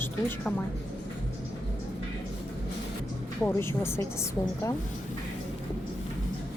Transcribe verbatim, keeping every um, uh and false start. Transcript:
Штучками. Поруч висить сумка.